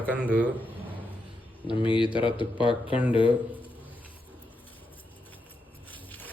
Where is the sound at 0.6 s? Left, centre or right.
Centre.